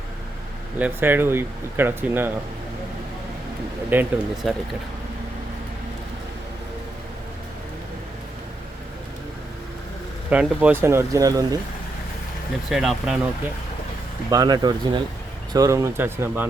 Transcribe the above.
Left side ఇక్కడ చిన్న dent ఉంది సార్ ఇక్కడ. Front portion original ఉంది. Left side apron okay, bonnet original, showroom నుంచి వచ్చిన బానట్.